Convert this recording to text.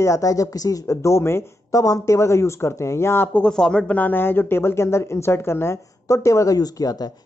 जाता है जब किसी दो में, तब हम टेबल का यूज़ करते हैं। या आपको कोई फॉर्मेट बनाना है जो टेबल के अंदर इंसर्ट करना है तो टेबल का यूज़ किया जाता है।